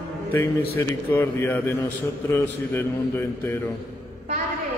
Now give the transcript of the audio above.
Ten misericordia de nosotros y del mundo entero. Padre.